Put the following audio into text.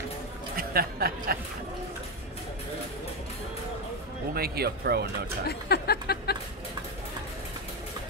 We'll make you a pro in no time.